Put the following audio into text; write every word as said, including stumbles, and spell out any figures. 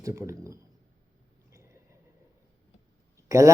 ഇഷ്ടപ്പെടുന്നു. കലാ.